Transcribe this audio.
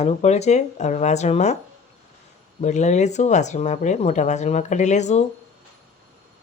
નાનું પડે છે. હવે વાસણમાં બદલાવી લઈશું. વાસણમાં આપણે મોટા વાસણમાં કાઢી લઈશું.